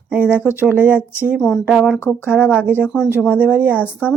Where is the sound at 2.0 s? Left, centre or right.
Left.